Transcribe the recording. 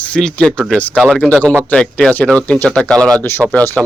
Silky একটা dress, colour কিন্তু এখন মাত্র একটাই আছে, এটারও 3-4টা কালার আসবে। শপে আসলাম।